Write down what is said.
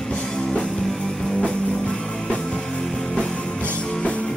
(no speech)